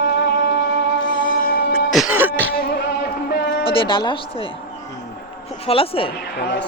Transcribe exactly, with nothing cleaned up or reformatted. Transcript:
ওদের ডাল আসছে, ফল আছে। ফল।